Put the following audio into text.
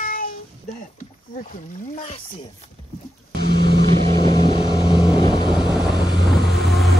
They're freaking massive.